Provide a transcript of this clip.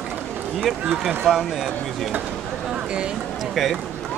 Here you can find a museum. Okay. Okay.